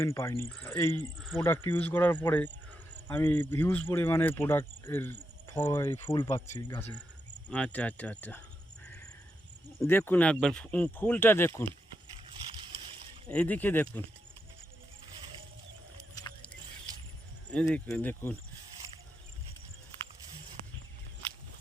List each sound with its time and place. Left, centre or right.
0.0 s speech: centre
9.8 s speech: centre
13.2 s speech: centre
16.1 s a sound: centre
16.9 s a sound: centre
17.5 s speech: centre